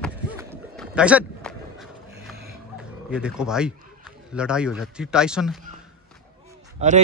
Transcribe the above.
Tyson, ये देखो भाई लड़ाई हो जाती टाइसन। अरे।